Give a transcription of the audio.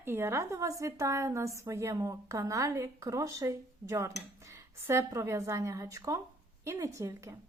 І я рада вас вітаю на своєму каналі Crochet Journey. Все про в'язання гачком і не тільки.